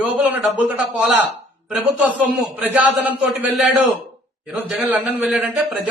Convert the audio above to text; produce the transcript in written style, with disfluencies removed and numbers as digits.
జోబులో ఉన్న డబ్బులతో పోలా, ప్రభుత్వ సొమ్ము ప్రజాధనంతో వెళ్ళాడు. ఈరోజు జగన్ లండన్ వెళ్ళాడంటే ప్రజా.